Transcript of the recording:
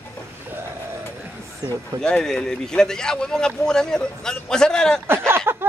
Sí, pues. Ya el vigilante, ya, huevón, apura, mierda. No lo puedo cerrar.